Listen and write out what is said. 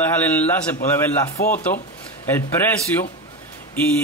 Dejar el enlace, puede ver la foto, el precio y